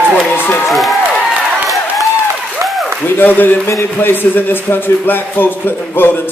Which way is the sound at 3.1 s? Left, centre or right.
Left.